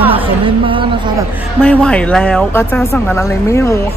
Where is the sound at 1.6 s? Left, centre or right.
Centre.